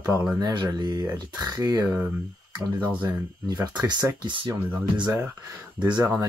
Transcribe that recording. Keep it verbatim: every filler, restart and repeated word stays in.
Par la neige, elle est, elle est très... Euh, on est dans un hiver très sec ici, on est dans le désert. Désert en